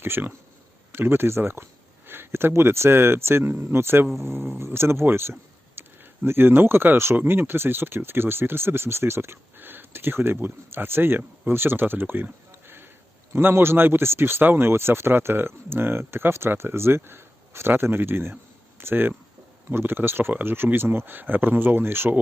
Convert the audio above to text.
Батьківщину. Любити іздалеку. І так буде. Ну, це не обговорюється. І наука каже, що мінімум 30% таких залишиться, від 30 до 70% таких людей буде. А це є величезна втрата для України. Вона може навіть бути співставною, оця втрата, така втрата з втратами від війни. Це може бути катастрофа. Адже якщо ми візьмемо прогнозований, що